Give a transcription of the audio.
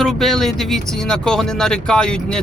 Зробили, дивіться, ні на кого не нарікають, не.